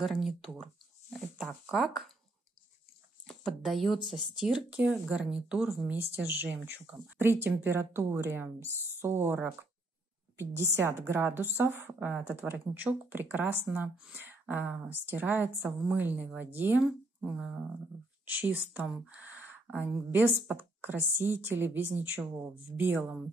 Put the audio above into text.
Гарнитур. Итак, как поддается стирке гарнитур вместе с жемчугом? При температуре 40-50 градусов этот воротничок прекрасно стирается в мыльной воде, в чистом, без подкрасителей, без ничего, в белом.